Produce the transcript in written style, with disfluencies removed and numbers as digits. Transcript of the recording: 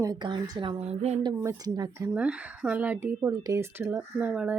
കാണിച്ചു തരാൻ പോകുന്നത് എന്റെ ഉമ്മച്ചി ഉണ്ടാക്കുന്ന നല്ല അടിപൊളി ടേസ്റ്റുള്ള വളരെ.